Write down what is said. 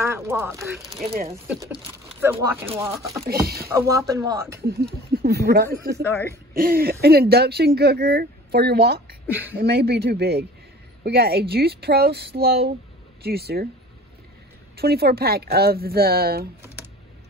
Walk. It is. It's a walk and walk. A whop and walk. Right. Sorry. An induction cooker for your wok. It may be too big. We got a Juice Pro Slow Juicer. 24 pack of the